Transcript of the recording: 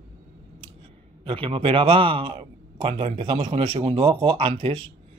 El que me operaba cuando empezamos con el segundo ojo, antes,